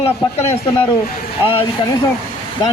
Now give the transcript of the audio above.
పక్కన వేస్తున్నారు. అది కనీసం దాని.